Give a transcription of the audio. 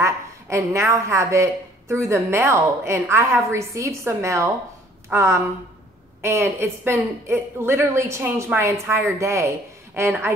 And now have it through the mail. And I have received some mail, and it literally changed my entire day. And I